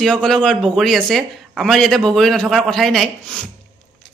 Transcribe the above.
যিসকলৰ ঘৰত বগৰী আছে, আমাৰ ইয়াতে বগৰী নথকাৰ কথাই নাই।